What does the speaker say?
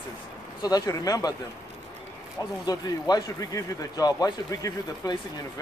So that you remember them. Why should we give you the job? Why should we give you the place in university?